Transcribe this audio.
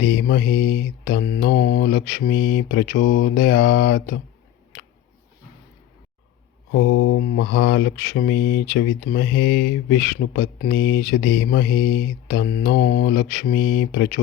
धीमहि तन्नो लक्ष्मी प्रचोदयात्। ॐ महालक्ष्मी च विद्महे विष्णुपत्नी च धीमहि तन्नो लक्ष्मी।